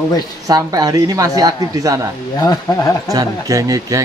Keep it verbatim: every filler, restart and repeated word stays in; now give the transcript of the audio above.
Wis. Sampai hari ini masih Ya. aktif di sana. Iya. Jan genge geng.